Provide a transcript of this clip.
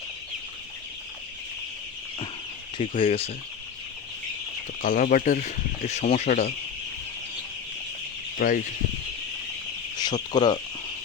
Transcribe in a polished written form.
ঠিক হয়ে গেছে। তো কালার বার্ডের এই সমস্যাটা প্রায় শতকরা